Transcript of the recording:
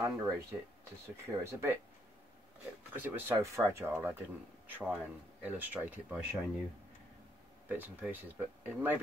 Underedged it to secure. It's a bit, because it was so fragile, I didn't try and illustrate it by showing you bits and pieces, but it may be